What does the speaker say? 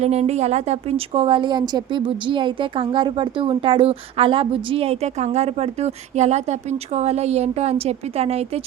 నుండి ఎలా తప్పించుకోవాలి అని చెప్పి బుజ్జి అయితే కంగారు పడుతూ ఉంటాడు. అలా బుజ్జి అయితే కంగారు పడుతూ ఎలా తప్పించుకోవాలో ఏంటో అని చెప్పి తనైతే.